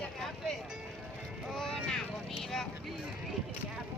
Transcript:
โอ้ น้ำบ่มีแล้ว